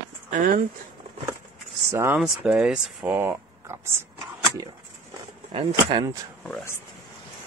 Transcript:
And some space for cups here and hand rest.